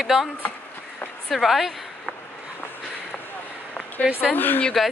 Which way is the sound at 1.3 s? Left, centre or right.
Centre.